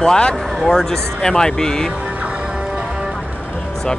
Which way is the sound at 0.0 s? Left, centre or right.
Centre.